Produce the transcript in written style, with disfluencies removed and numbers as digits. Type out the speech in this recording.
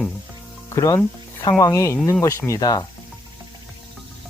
그런 상황에 있는 것입니다.